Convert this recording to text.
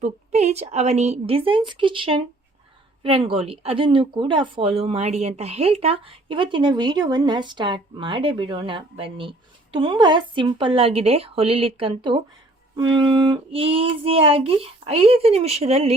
Page Avani designs kitchen rangoli, ಅದನ್ನು ಕೂಡ follow ಮಾಡಿ ಅಂತ ಹೇಳ್ತಾ ಇವತ್ತಿನ ವಿಡಿಯೋವನ್ನು ಸ್ಟಾರ್ಟ್ ಮಾಡೇ ಬಿಡೋಣ ಬನ್ನಿ. ತುಂಬ ಸಿಂಪಲ್ಲಾಗಿದೆ ಹೊಲಿಲಿಕ್ಕಂತೂ, ಈಸಿಯಾಗಿ 5 ನಿಮಿಷದಲ್ಲಿ.